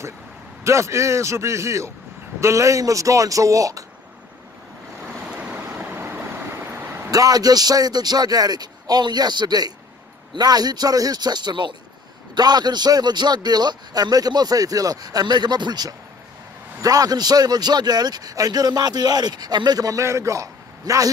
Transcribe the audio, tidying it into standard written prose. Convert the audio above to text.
Deaf ears will be healed. The lame is going to walk. God just saved the drug addict on yesterday. Now he telling his testimony. God can save a drug dealer and make him a faith healer and make him a preacher. God can save a drug addict and get him out the attic and make him a man of God. Now he